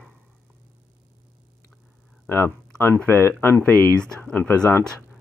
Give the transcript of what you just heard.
Unfazed, Unfezant.